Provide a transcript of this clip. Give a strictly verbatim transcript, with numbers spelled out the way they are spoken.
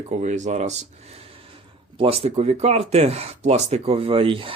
Зараз пластикові карти, пластиковий.